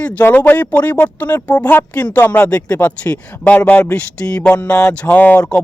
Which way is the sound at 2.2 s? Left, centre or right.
Left.